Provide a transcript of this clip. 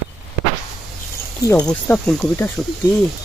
কি অবস্থা ফুলকপিটা সত্যি।